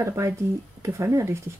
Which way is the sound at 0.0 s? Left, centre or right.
Right.